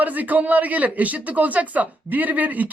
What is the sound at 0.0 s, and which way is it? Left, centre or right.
Speech, right.